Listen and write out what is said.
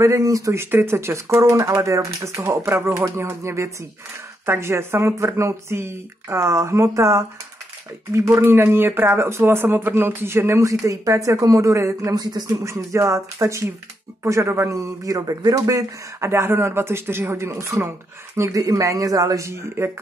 Vedení stojí 46 korun, ale vyrobíte z toho opravdu hodně, hodně věcí. Takže samotvrdnoucí hmota, výborný na ní je právě od slova samotvrdnoucí, že nemusíte jí péct jako modurit, nemusíte s tím už nic dělat, stačí požadovaný výrobek vyrobit a dát ho na 24 hodin uschnout. Někdy i méně, záleží, jak